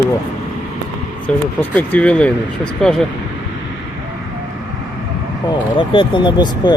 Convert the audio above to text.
Це вже проспект Ювілейний. Щось каже. О, ракетна небезпека.